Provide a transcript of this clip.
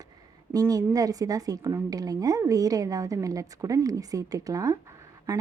நீங்கள் இந்த அரிசி தான் சேர்க்கணுன்ட்டு இல்லைங்க, வேறு ஏதாவது மில்லட்ஸ் கூட நீங்கள் சேர்த்துக்கலாம். ஆனால்